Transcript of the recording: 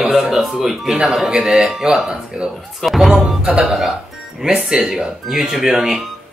比べたらすごいみんなのおかげで良かったんですけど、この方からメッセージが YouTube 上に。